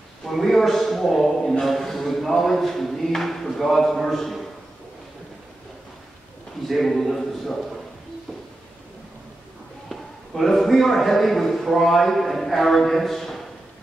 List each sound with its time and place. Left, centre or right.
0.2 s speech: centre
6.7 s speech: centre
9.8 s a man's voice: centre